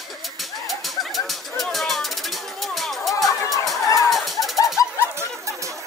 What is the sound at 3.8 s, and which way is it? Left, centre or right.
Music, left.